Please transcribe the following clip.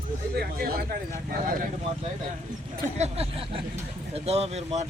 మాట్లాడి పెద్దవా మీరు.